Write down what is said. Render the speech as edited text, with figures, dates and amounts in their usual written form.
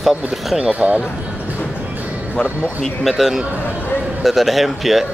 Fab moet de vergunning ophalen. Maar dat mocht niet met een hemdje.